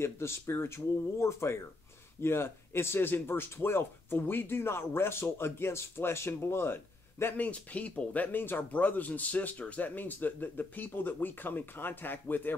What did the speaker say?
The spiritual warfare. Yeah, it says in verse 12, for we do not wrestle against flesh and blood. That means people. That means our brothers and sisters. That means the people that we come in contact with.